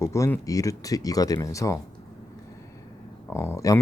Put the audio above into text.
제곱은 2루트 2가 되면서.